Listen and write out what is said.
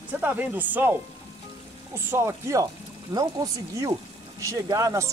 Você tá vendo o sol? O sol aqui, ó, não conseguiu chegar na